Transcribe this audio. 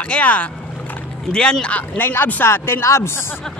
Kaya, hindi yan 9 abs ah, 10 abs.